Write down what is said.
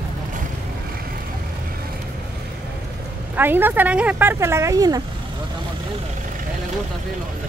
Ahí no estará en ese parque la gallina. No estamos viendo. A él le gusta así los.